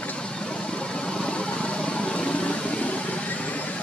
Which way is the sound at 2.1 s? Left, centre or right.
Left.